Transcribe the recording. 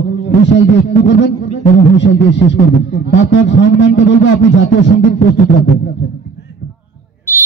Whistle দিয়ে শুরু করবেন এবং হুইসেল দিয়ে শেষ করবেন। তারপর সাউন্ডম্যানকে বলবো আপনি জাতীয় সঙ্গীত প্রস্তুত রাখবেন।